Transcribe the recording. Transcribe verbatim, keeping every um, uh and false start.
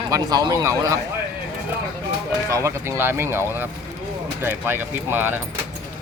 วันเสาร์ไม่เหงานะครับ วันเสาร์วัดกระทิงลายไม่เหงานะครับ ใหญ่ไฟกับพริบมานะครับ